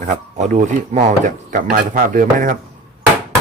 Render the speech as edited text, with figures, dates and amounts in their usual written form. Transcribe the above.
นะครับขอดูที่หม้อจะกลับมาสภาพเดิมไหมนะครับ